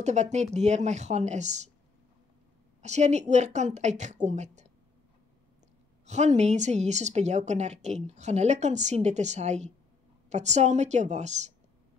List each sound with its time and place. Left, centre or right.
0.0 s speech: right
2.8 s speech: right
6.0 s speech: right